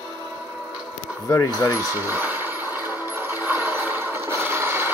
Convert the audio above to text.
Very, very soon.